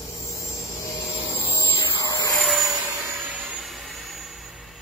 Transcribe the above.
(no speech)